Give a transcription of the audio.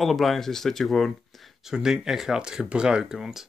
Allerbelangrijkste is dat je gewoon zo'n ding echt gaat gebruiken. Want